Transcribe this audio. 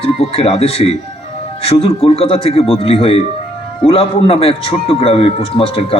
কর্তৃপক্ষের আদেশে সুদূর কলকাতা থেকে বদলি হয়ে উলাপুর নামে এক ছোট্ট গ্রামে পোস্টমাস্টার কাজ।